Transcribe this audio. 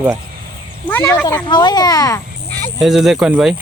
এই যে দেখুন ভাই।